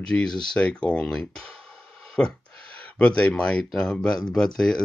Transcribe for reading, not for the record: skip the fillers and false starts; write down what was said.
Jesus' sake only. But they might, but they.